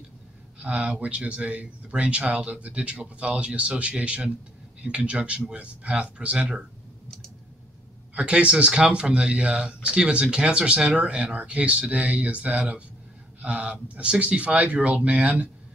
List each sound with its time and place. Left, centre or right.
0.6 s speech: right
8.1 s speech: right